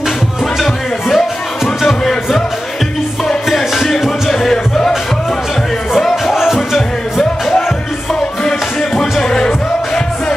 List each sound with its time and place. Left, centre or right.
0.6 s music: centre
3.5 s music: centre
5.9 s music: centre
8.5 s music: centre